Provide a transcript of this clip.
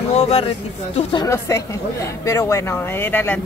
Nuova Restituto, no sé. Pero bueno, era la